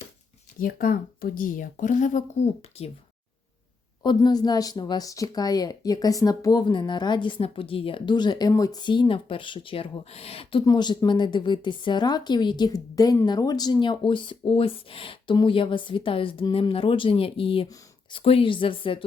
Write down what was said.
Яка подія? Королева кубків. Однозначно вас чекає якась наповнена, радісна подія, дуже емоційна в першу чергу. Тут можуть мене дивитися раки, у яких день народження ось-ось. Тому я вас вітаю з днем народження і, скоріш за все, тут